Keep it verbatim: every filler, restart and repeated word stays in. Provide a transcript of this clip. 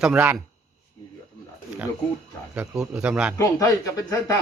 สำราญ มีเรือธรรมดาเรือคูดใช่ เรือครูดเรือสำราญ คลองไทยจะเป็นเส้นทาง